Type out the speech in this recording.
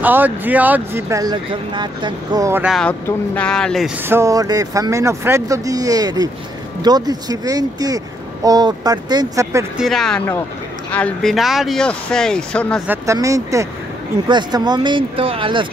Oggi bella giornata ancora, autunnale, sole, fa meno freddo di ieri, 12:20 ho partenza per Tirano, al binario 6, sono esattamente in questo momento alla